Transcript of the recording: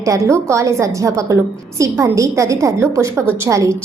College అధ్యాపకులు, సిబ్బంది తదితరులు పుష్పగుచ్చాలు.